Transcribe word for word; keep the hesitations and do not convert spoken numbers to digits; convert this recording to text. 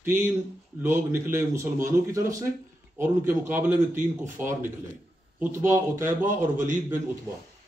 तीन लोग निकले मुसलमानों की तरफ से और उनके मुकाबले में तीन कुफ्फार निकले, उतबा, उतैबा और वलीद बिन उतबा।